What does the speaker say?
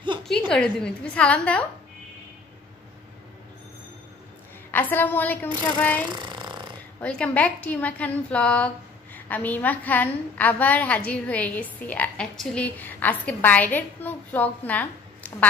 কি করে তুমি? তুমি সালাম দাও। আসসালামু আলাইকুম সবাই, welcome back to Ima Khan vlog. আমি ইমা খান আবার হাজির হয়ে গেছি। অ্যাকচুয়ালি আজকে বাইরের কোনো ভ্লগ না।